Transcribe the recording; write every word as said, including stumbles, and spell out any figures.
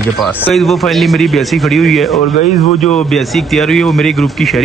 के पास। गाइस वो फाइनली मेरी बयासी खड़ी हुई है और गाइस वो जो बयासी तैयार हुई है वो मेरे ग्रुप की शहरी।